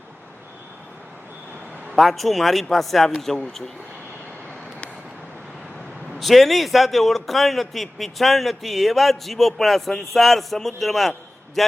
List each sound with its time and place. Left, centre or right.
2.0 s a man's voice: centre
6.1 s a man's voice: centre